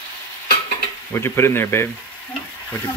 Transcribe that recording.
What'd you put in there, babe? What'd you put?